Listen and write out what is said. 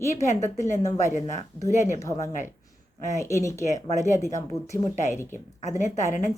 ഈ ബന്ധത്തിൽ നിന്നും വരുന്ന ദുരനുഭവങ്ങൾ എനിക്ക് വളരെയധികം ബുദ്ധിമുട്ടായിരിക്കും. അതിനെ തരണം.